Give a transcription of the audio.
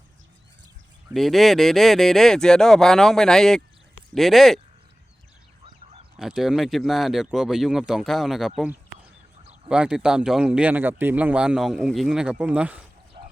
ดีดีดีดีดีดีเสียโดพาน้องไปไหนอีกดีดี เจอกันไม่คลิปหน้าเดี๋ยวกลัวไปยุ่งกับตองข้าวนะครับผม ฝากติดตามช่องลุงเดียนะครับทีมลังวานน้องอุงอิงนะครับผมเนาะ